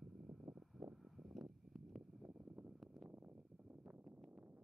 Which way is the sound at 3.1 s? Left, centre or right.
Right.